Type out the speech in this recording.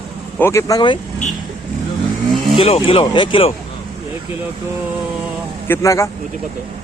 ഓ, കിത്നാ Bhai? Kilo, kilo, 1 kilo. 1 kilo को कितना का? 110.